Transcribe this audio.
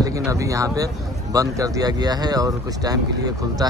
लेकिन अभी यहाँ पे बंद कर दिया गया है और कुछ टाइम के लिए खुलता।